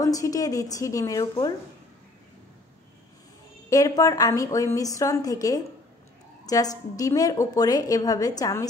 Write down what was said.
ছিটিয়ে দিচ্ছি ডিমের উপর। এরপর আমি ওই মিশ্রণ থেকে জাস্ট ডিমের উপরে এভাবে চামচ